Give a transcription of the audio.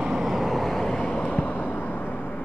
(no speech)